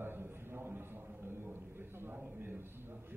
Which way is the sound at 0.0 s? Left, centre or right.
Right.